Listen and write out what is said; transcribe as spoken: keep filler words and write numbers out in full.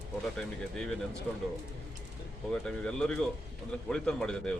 ಹೊರಡೋ ಟೈಮಿಗೆ ದೇವಿಯ ನೆನೆಸ್ಕೊಂಡು ಹೋಗೋ ಟೈಮಿಗೆ ಎಲ್ಲರಿಗೂ ಅಂದರೆ ಒಳಿತನ್ನು ಮಾಡಿದೆ ದೇವರು.